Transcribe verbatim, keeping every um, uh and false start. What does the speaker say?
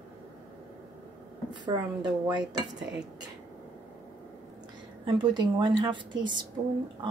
from the white of the egg. I'm putting one half teaspoon.